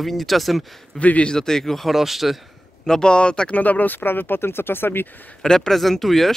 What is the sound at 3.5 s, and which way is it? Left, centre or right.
Speech, left.